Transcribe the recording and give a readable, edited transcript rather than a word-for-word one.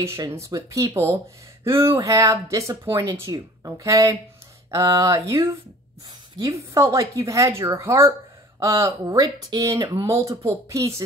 With people who have disappointed you, okay? You've felt like you've had your heart ripped in multiple pieces.